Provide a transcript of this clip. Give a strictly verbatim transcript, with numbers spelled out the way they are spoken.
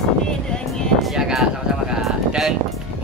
Doanya. Ya Kak, sama-sama Kak. Dan.